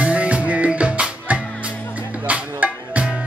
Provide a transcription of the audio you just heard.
Hey, hey.